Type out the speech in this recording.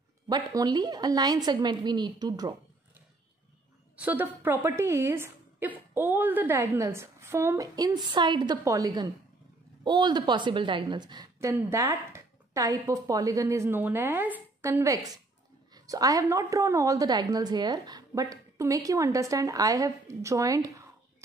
but only a line segment we need to draw. So the property is, if all the diagonals form inside the polygon, all the possible diagonals, then that type of polygon is known as convex. So I have not drawn all the diagonals here, but to make you understand, I have joined